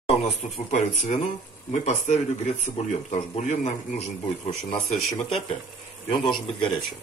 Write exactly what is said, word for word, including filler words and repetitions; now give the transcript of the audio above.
У нас тут выпаривается вино, мы поставили греться бульон, потому что бульон нам нужен будет, в общем, на следующем этапе, и он должен быть горячим.